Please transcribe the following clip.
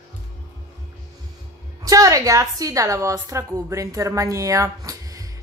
Ciao ragazzi, dalla vostra Cubra Intermania.